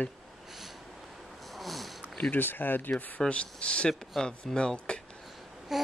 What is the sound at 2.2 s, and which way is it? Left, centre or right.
Speech, left.